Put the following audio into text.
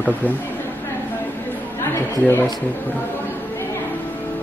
Frame ଦେଖିଦିଅ guys, ପୁରା।